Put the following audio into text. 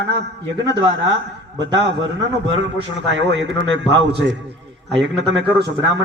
યજ્ઞ દ્વારા બધા વર્ણનું ભરણ પોષણ થાય એવો યજ્ઞનો એક ભાવ છે. આ યજ્ઞ તમે કરો છો, બ્રાહ્મણ.